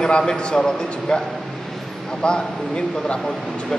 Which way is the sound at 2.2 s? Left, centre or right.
Left.